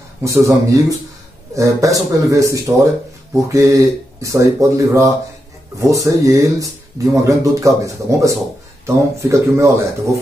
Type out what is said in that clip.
Com seus amigos, peçam para ele ver essa história, porque isso aí pode livrar você e eles de uma grande dor de cabeça, tá bom, pessoal? Então fica aqui o meu alerta. Eu vou